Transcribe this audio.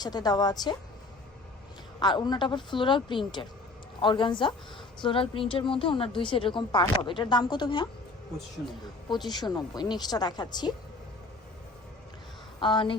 সাথে দেওয়া আছে। আর ওড়নাটা আবার ফ্লোরাল প্রিন্টের, অর্গানজা ফ্লোরাল প্রিন্টের মধ্যে ওনার দুই সাইড এরকম পার হবে। এটার দাম কত ভাইয়া? 2590। 2590। নেক্সটটা দেখাচ্ছি।